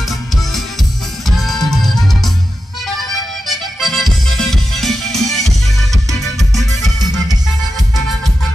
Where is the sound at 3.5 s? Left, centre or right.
Centre.